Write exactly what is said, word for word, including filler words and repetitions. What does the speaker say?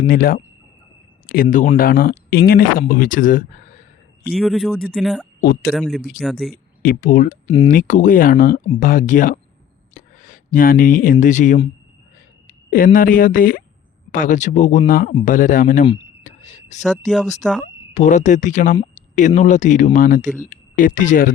ന്നില്ല. എന്തുകൊണ്ടാണ് ഇങ്ങനെ സംഭവിച്ചത്? ഈ ഒരു ചോദ്യത്തിന് ഉത്തരം ലഭിക്കാതെ ഇപ്പോൾ നിൽക്കുകയാണ് ഭാഗ്യ. ഞാനിനി എന്തു ചെയ്യും എന്നറിയാതെ പകച്ചു പോകുന്ന ബലരാമനും സത്യാവസ്ഥ പുറത്തെത്തിക്കണം എന്നുള്ള തീരുമാനത്തിൽ എത്തിച്ചേർന്നു.